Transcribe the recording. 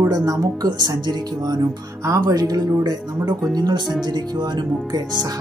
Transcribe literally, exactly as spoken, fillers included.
നമുക്ക് സഞ്ചരിക്കുവാനും ആ വഴികളിലൂടെ നമ്മുടെ കുഞ്ഞുങ്ങൾ സഞ്ചരിക്കുവാനുമൊക്കെ സഹായിക്കും.